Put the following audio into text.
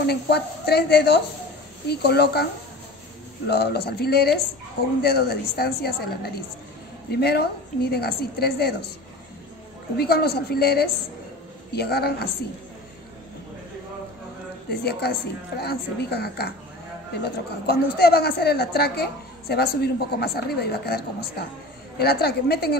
Ponen tres dedos y colocan los alfileres con un dedo de distancia hacia la nariz. Primero, miren así, tres dedos. Ubican los alfileres y agarran así. Desde acá así, se ubican acá, el otro acá. Cuando ustedes van a hacer el atraque, se va a subir un poco más arriba y va a quedar como está. El atraque, meten el